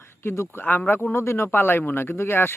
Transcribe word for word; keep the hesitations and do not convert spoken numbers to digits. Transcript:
কিন্তু আমরা কোনোদিনও পালাইমু না। কিন্তু।